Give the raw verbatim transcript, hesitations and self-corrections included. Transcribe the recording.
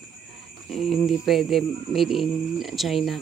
Hindi pwede made in China.